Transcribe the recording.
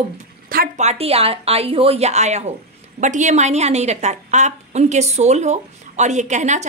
Third party आई हो या आया हो, बट ये मायने यहाँ नहीं रखता। आप उनके सोल हो और ये कहना।